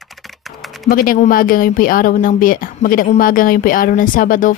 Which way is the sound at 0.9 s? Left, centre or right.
Left.